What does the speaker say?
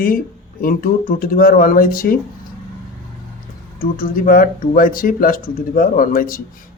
Into 2 to the power 1 by 3, 2 to the power 2 by 3 plus 2 to the power 1 by 3.